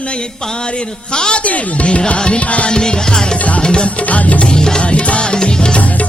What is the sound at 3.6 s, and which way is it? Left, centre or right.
Music, left.